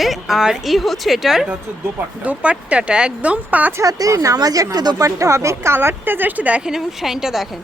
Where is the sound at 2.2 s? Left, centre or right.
Right.